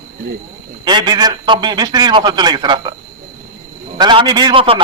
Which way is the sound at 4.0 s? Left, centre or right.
Centre.